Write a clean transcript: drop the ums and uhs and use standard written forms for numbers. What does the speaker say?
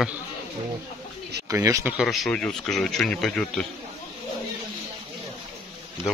Конечно, хорошо идет, скажи, а что не пойдет-то?